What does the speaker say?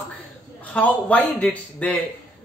Why did they